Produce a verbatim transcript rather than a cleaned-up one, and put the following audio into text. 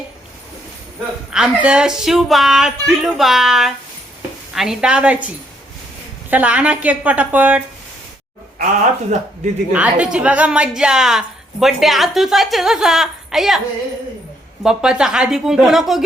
आमचं शिवबाळ, पिलूबाळ आणि दादाची. चला, आणा केक पटापट. आ तुझा दीदी. आतूची बघा मज्जा, बड्डे आतूचाच आहे जसा. अय्या, बाप्पाचा हादी कुंकू नको.